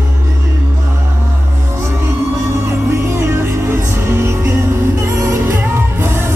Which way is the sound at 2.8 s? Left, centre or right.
Right.